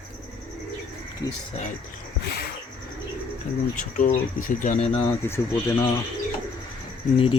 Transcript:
কি সাইজ, একদম ছোট, কিছু জানে না, কিছু বোঝে না, নিরীহ।